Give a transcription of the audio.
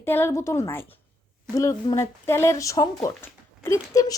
তেলের বোতল নাই, মানে তেলের সংকট, কৃত্রিম।